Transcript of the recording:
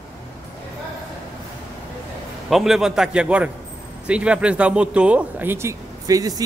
Vamos levantar aqui agora. Se a gente vai apresentar o motor, a gente fez esse